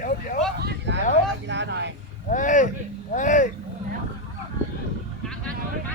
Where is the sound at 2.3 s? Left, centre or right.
Left.